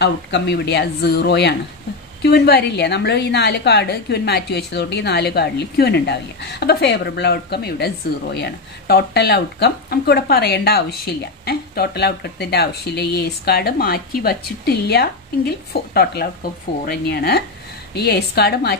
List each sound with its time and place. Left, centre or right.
0.0 s a woman's voice: left